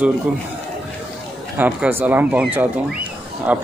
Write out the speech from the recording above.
को आपका सलाम पहुंचाता हूँ। आप।